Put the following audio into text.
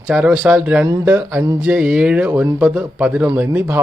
ചാരവശാൽ 2, 5, 7, 9, 11 എന്നീ.